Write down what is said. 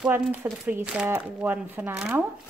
One for the freezer, one for now.